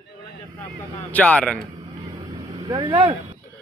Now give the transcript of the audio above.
4 run.